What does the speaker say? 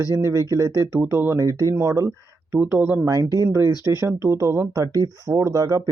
Vehicle అయితే 2018 model, 2019 registration, 2034 దాకా.